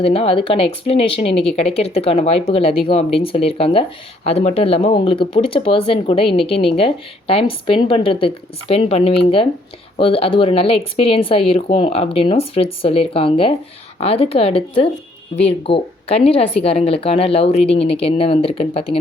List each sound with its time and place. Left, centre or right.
0.0 s speech: left